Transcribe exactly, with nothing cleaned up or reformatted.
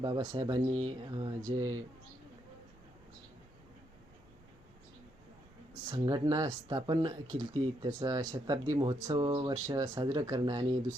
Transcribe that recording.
बाबासाहेबांनी जे संघटना स्थापन केली ती त्याचा शताब्दी महोत्सव वर्ष साजरं करणं आणि दुसरं.